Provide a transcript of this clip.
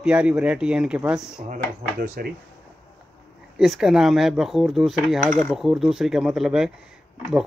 प्यारी वैरायटी है इनके पास। इसका नाम है बखूर दूसरी। हाजा बखूर दूसरी का मतलब है।